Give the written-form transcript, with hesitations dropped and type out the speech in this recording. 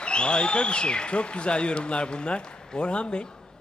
Harika bir şey. Çok güzel yorumlar bunlar. Orhan Bey.